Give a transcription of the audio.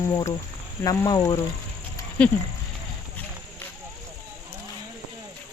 ನಮ್ಮೂರು, ನಮ್ಮ ಊರು.